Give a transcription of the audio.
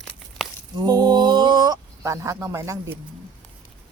โอ้ ปานหักหน่อไม้นั่งดิน